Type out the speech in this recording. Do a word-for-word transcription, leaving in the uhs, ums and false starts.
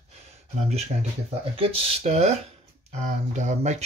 And I'm just going to give that a good stir and uh, make